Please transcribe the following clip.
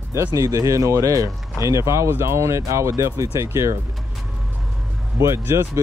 That's neither here nor there. And if I was to own it, I would definitely take care of it. But just